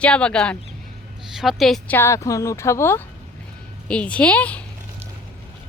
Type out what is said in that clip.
চা বাগান, সতেজ চা এখন উঠাবো। এই যে।